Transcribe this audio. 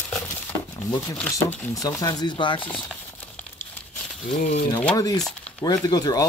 I'm looking for something. Sometimes these boxes. Ooh. You know, one of these, we're going to have to go through all